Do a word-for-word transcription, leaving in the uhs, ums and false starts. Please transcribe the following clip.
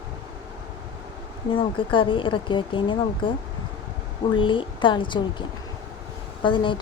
ഇനി നമുക്ക് കറി ഇറക്കി വയ്ക്കാം. ഇനി നമുക്ക് ഉള്ളി താളിച്ചൊഴിക്കാം. അപ്പോൾ അതിനായിട്ട്.